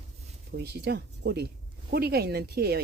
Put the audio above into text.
보이시죠? 꼬리가 있는 티예요.